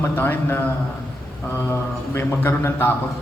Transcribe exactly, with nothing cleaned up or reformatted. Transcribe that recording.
A time na uh, may magkaroon ng takot.